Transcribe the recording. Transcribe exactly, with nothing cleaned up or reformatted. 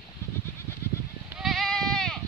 (no speech)